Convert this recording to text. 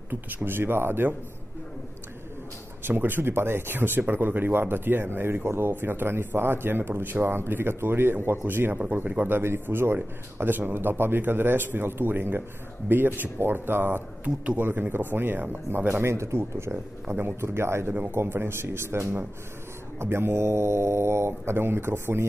Tutta esclusiva Adeo. Siamo cresciuti parecchio, sia per quello che riguarda ATM. Io ricordo fino a 3 anni fa ATM produceva amplificatori e un qualcosina per quello che riguardava i diffusori. Adesso dal public address fino al touring, Beyer ci porta tutto quello che è microfonia, ma veramente tutto, cioè abbiamo tour guide, abbiamo conference system, abbiamo microfonia.